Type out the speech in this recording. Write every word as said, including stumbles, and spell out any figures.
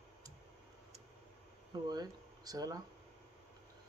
Vous voyez, c'est là.